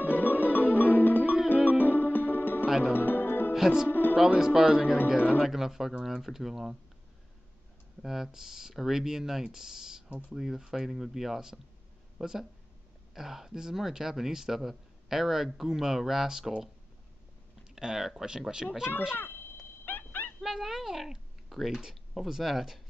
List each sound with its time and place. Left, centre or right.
0.0 s music: left
3.5 s speech: centre
3.9 s music: left
4.4 s speech: centre
5.4 s speech: centre
8.0 s speech: centre
17.6 s speech: centre
18.6 s speech: centre
19.1 s a sound: left
19.8 s dog: left
20.3 s speech: centre